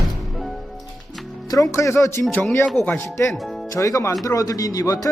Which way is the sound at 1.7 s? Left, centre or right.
Left.